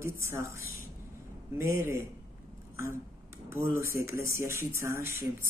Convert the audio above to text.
სახლში. მერე ან ბოლოს ეკლესიაში ძალიან.